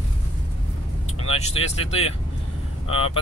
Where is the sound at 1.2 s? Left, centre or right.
Centre.